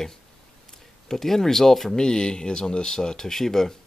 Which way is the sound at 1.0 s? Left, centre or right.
Centre.